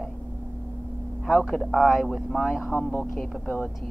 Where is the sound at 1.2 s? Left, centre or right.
Centre.